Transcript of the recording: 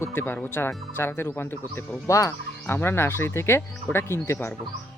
করতে পারবো, চারাতে রূপান্তর করতে পারবো, বা আমরা নার্সারি থেকে ওটা কিনতে পারবো।